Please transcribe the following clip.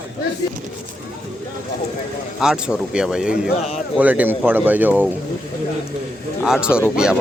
800 રૂપિયા ભાઈ, જોઈ લો ક્વોલિટીમાં ફળ ભાઈ. જો આવું 800 રૂપિયા.